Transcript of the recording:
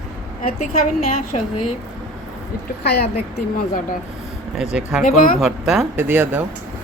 এতে খাবেন না সজীব, একটু খাইয়া দেখতি মজাটা। এই যে খারকন ভর্তা দিয়া দাও।